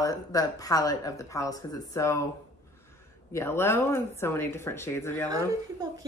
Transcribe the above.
The palette of the palace, because it's so yellow and so many different shades of yellow. How do people keep